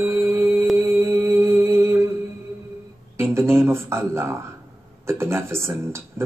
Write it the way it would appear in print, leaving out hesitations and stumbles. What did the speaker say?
In the name of Allah, the Beneficent, the